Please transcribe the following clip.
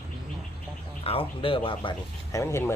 จับเอา เอาเด้อว่าบัดนี้ให้มันเห็นหมด